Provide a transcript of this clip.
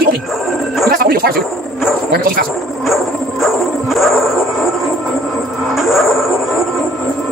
Opening.